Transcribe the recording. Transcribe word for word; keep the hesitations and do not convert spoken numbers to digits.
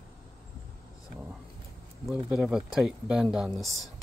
So a little bit of a tight bend on this.